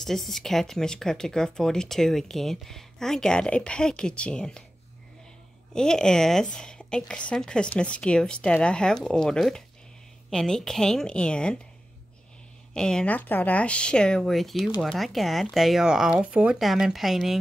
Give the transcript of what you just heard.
This is Kathy Miss Crafty Girl 42 again. I got a package in. It is some Christmas gifts that I have ordered, and it came in, and I thought I'd share with you what I got. They are all for diamond painting.